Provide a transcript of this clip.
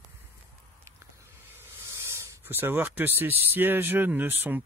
Il faut savoir que ces sièges ne sont